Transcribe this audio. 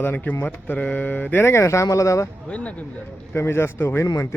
दादा किंमत तर देणे का ना टायमाला दादा? होईल ना कमी जास्त. कमी जास्त होईन म्हणते.